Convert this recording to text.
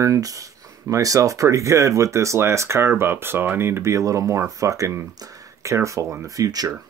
Myself pretty good with this last carb up, so I need to be a little more fucking careful in the future.